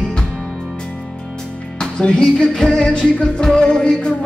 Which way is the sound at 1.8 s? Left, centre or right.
Centre.